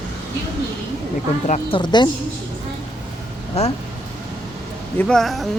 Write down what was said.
May contractor din. Ha? Di ba ang